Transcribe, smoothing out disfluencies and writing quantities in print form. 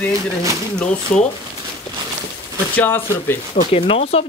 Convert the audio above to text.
Range रहेगी 950 रुपए। Okay, 900।